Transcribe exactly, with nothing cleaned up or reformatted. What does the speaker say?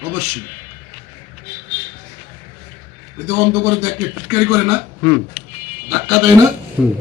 অবশ্যই। যদি অন্ধকারে দেখলে টিটকারি করে না, হুম ধাক্কা দেয় না। হুম।